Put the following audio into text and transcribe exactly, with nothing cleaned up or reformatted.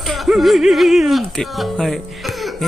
って。はい。